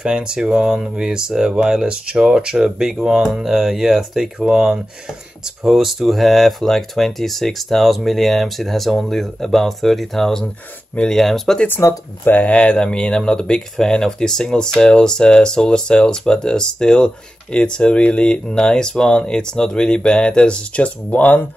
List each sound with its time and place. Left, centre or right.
0.0 s speech: centre
11.8 s speech: left
12.3 s speech: left